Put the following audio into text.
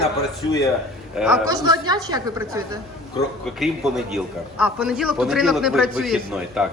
Працює А кожного дня чи як ви працюєте? Крім понеділка. А, понеділок тут ринок не працює. Вихідний, так.